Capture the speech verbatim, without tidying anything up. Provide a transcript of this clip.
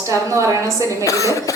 Star എന്ന് പറയുന്ന സിനിമയിൽ.